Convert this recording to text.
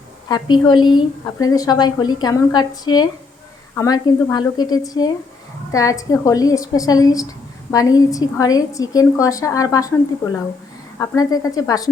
Happy Holi. আপনাদের সবাই হোলি কেমন কাটছে? আমার কিন্তু ভালো কেটেছে। তা আজকে হোলি স্পেশালিস্ট বানিয়েছি ঘরে চিকেন কষা আর বাসন্তী পোলাও। আপনাদের কাছে বাসন্তী।